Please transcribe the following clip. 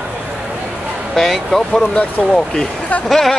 Bank, don't put him next to Loki.